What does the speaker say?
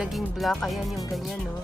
Naging black, ayan yung ganyan, no?